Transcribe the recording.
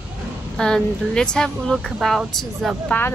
And let's have a look about the